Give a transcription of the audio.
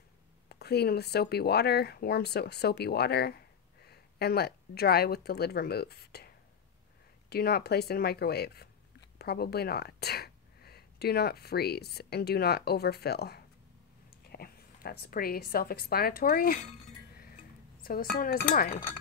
Clean with soapy water, warm soapy water, and let dry with the lid removed. Do not place in microwave. Probably not. Do not freeze and do not overfill. Okay, that's pretty self-explanatory. So this one is mine.